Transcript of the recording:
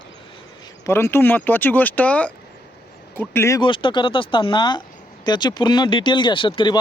परंतु महत्त्वाची गोष्ट, कुठलीही गोष्ट करत असताना त्याची पूर्ण डिटेल घ्या शेतकरी.